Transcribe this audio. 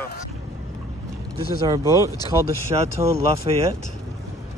This is our boat. It's called the Chateau Lafayette.